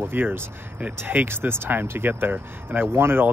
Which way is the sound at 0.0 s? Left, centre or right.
Right.